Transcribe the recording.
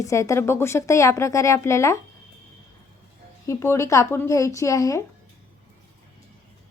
आहे. तर बघू शकता, या प्रकारे आपल्याला ही पोळी कापून घ्यायची आहे.